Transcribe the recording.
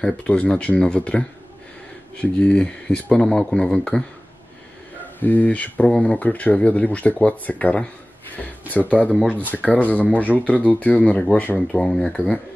Е по този начин навътре. Ще ги изпъна малко навънка и ще пробвам едно кръгче да видя дали въобще колата се кара. Целта е да може да се кара, за да може утре да отида на реглаж евентуално някъде.